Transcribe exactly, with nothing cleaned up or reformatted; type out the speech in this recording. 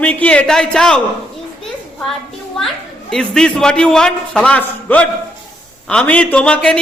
তুমি কি এটাই চাও? Is this what you want? Is this what you want? সাবাস, গুড। আমি তোমাকে।